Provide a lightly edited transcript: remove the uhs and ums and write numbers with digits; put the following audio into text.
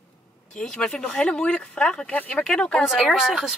Jeetje, maar dat vind ik nog een hele moeilijke vraag. We kennen elkaar wel, Ons eerste